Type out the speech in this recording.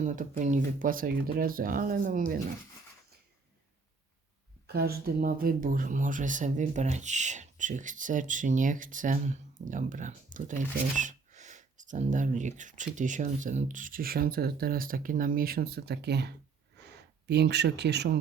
No to powinni wypłacać od razu, ale no mówię, no. Każdy ma wybór, może sobie wybrać, czy chce, czy nie chce. Dobra, tutaj też standardzik 3000, no 3000 to teraz takie na miesiąc to takie większe kieszonki.